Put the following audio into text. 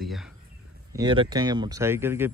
ये रखेंगे मोटरसाइकिल के।